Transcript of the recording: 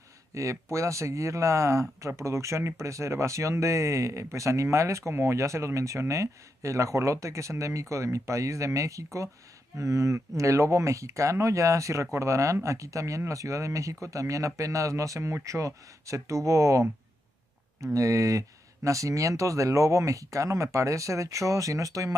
pueda seguir la reproducción y preservación de, pues, animales, como ya se los mencioné, el ajolote, que es endémico de mi país, de México, el lobo mexicano, ya si recordarán, aquí también en la Ciudad de México también apenas no hace mucho se tuvo nacimientos del lobo mexicano, me parece. De hecho, si no estoy mal,